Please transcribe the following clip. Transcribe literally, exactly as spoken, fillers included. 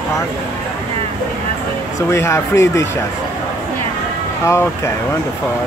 Park. Yeah, we have So we have three dishes. Yeah. Okay, wonderful.